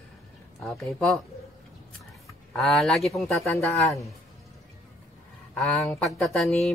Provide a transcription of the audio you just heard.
Okay po. Lagi pong tatandaan, ang pagtatanim.